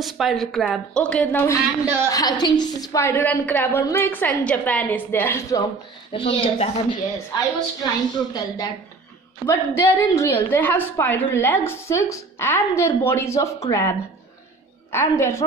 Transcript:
Spider crab. Okay, now and I think spider and crab are mixed, and Japan is there from. They're from Japan. Yes, I was trying to tell that. But they're in real. They have spider legs, six, and their bodies of crab. And they're from